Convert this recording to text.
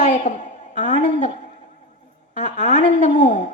ఆనందం. ఆ ఆనందము.